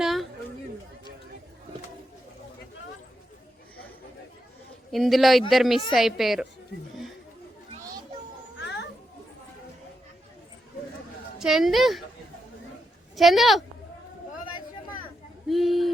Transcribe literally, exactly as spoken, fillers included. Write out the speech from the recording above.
ఇందులో ఇద్దరు మిస్ అయిపోయారు. చందు, చందు.